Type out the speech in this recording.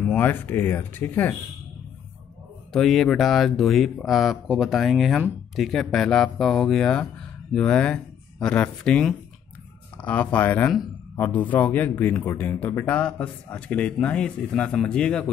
Moist air. ठीक है, तो ये बेटा आज दो ही आपको बताएंगे हम। ठीक है, पहला आपका हो गया जो है rafting of iron और दूसरा हो गया ग्रीन कोटिंग। तो बेटा बस आज के लिए इतना ही, इतना समझिएगा।